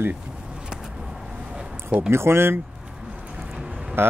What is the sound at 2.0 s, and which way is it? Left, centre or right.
Speech, right.